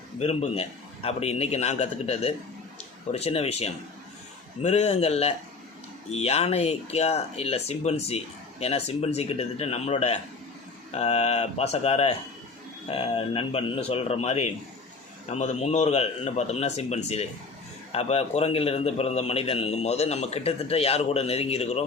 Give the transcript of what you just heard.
விரும்புங்க. அப்படி இன்றைக்கி நான் கற்றுக்கிட்டது ஒரு சின்ன விஷயம். மிருகங்களில் யானைக்கா இல்லை சிம்பன்சி, ஏன்னா சிம்பன்சி கிட்டத்தட்ட நம்மளோட பாசக்கார நண்பன்னு சொல்கிற மாதிரி நமது முன்னோர்கள்னு பார்த்தோம்னா சிம்பன்சி. அப்போ குரங்கிலிருந்து பிறந்த மனிதனுங்கும் போது நம்ம கிட்டத்தட்ட யார் கூட நெருங்கி இருக்கிறோம்?